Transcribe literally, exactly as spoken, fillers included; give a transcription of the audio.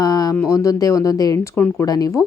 ಒಂದೊಂದೇ ಒಂದೊಂದೇ ಎಣ್ಸ್ಕೊಂಡು ಕೂಡ ನೀವು.